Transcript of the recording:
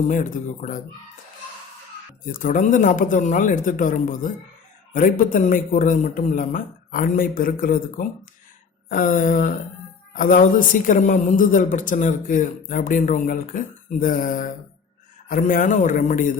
எடுத்துக்கக்கூடாது. இது தொடர்ந்து 41 நாள் எடுத்துகிட்டு வரும்போது விரைப்புத்தன்மை கூறுறது மட்டும் இல்லாமல் ஆண்மை பெருக்கிறதுக்கும், அதாவது சீக்கிரமாக முந்துதல் பிரச்சனை இருக்குது அப்படின்றவங்களுக்கு இந்த அருமையான ஒரு ரெமடி இது.